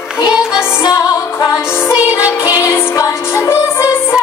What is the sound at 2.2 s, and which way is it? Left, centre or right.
Music, left.